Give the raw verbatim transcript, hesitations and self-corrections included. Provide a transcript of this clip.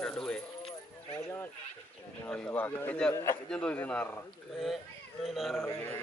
Kejo ntokitin naara.